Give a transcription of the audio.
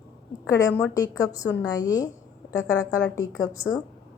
ఇక్కడేమో tea cups ఉన్నాయి, రకరకాల టీ కప్స్.